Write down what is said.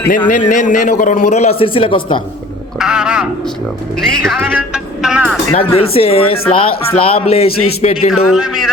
నేను ఒక 2-3 రోజులు సిరిసిల్లకు వస్తా. నాకు తెలిసే స్లాబ్లు వేసి ఇసి పెట్టిండు.